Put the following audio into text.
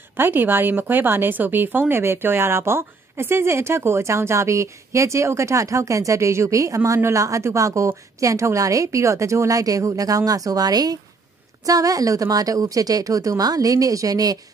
ဗိုက်တွေဘာတွေမခွဲပါနဲ့ဆိုပြီးဖုန်းနဲ့ပဲပြောရတာပေါ့။အစင်စင်အထက်ကိုအကြောင်းကြားပြီးရက်ကြီးဥက္ကဋ္ဌထောက်ခံချက်တွေယူပြီးအမာနွလာအတုပကိုပြန်ထုတ်လာတယ်ပြီးတော့တကြိုလိုက်တယ်ဟု၎င်းကဆိုပါတယ်။ကြာပန်းအလုသမားတဦးဖြစ်တဲ့ထိုသူမှာ၄နှစ်အရွယ်နဲ့